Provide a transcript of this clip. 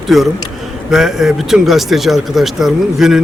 Diyorum ve bütün gazeteci arkadaşlarımın gününü.